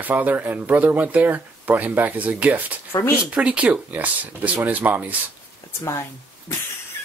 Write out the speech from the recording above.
Father and brother went there, brought him back as a gift. For me. He's pretty cute. Yes, this one is mommy's. That's mine.